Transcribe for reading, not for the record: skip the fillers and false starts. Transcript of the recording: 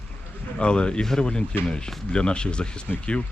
Але Ігор Валентинович для наших захисників.